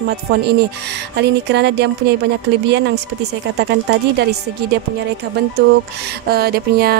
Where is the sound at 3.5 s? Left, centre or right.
Right.